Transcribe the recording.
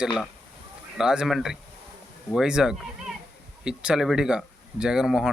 జిల్లా రాజమండ్రి, వైజాగ్ విచ్చలవిడిగా జగన్మోహన్.